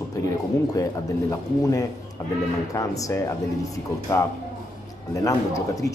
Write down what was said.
Sopperire comunque a delle lacune, a delle mancanze, a delle difficoltà, allenando giocatrici.